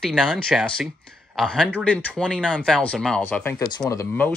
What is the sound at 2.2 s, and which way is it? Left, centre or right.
Speech, left.